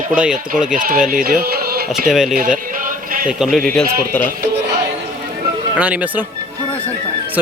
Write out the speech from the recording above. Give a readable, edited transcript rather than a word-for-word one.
ಕೂಡ ಎತ್ತುಗಳಿಗೆ ಎಷ್ಟು ವ್ಯಾಲ್ಯೂ ಇದೆಯೋ ಅಷ್ಟೇ ವ್ಯಾಲ್ಯೂ ಇದೆ. ಕಂಪ್ಲೀಟ್ ಡೀಟೇಲ್ಸ್ ಕೊಡ್ತಾರೆ. ಅಣ್ಣ, ನಿಮ್ಮ ಹೆಸರು? ಸುರೇಶ್ ಅಂತ.